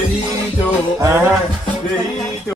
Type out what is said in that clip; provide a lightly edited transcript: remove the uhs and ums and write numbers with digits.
Heat, oh, the heat.